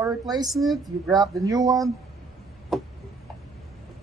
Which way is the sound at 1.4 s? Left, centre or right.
Centre.